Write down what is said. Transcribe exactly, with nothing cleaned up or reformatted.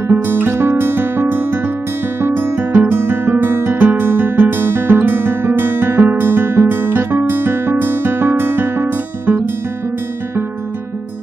(no speech)